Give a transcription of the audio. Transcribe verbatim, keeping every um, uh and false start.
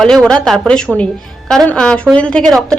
বলে ওরা, তারপরে শুনি, কারণ শরীর থেকে রক্ত।